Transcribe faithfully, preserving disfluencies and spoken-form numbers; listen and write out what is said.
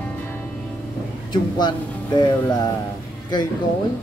Chung quanh đều là cây cối.